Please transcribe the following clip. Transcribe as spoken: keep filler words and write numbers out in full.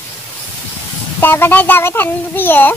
जाबाथाय जाबाय थानो लुगैयो।